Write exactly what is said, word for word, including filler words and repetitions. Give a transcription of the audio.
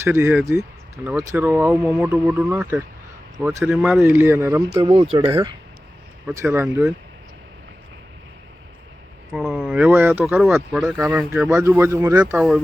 વછેરી છે હજી, અને વછેરો આવમાં મોટું મોટું નાખે તો વછેરી મારી લે અને રમતે બહુ ચડે છે વછેરાને જોઈને. પણ હેવાયા તો કરવા જ પડે, કારણ કે બાજુ બાજુમાં રહેતા હોય.